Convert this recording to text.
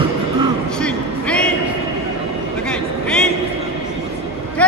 Shin, ring. Again, ring.